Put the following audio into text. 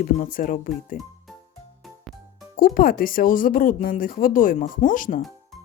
Це робити. Купатися у забруднених водоймах можна?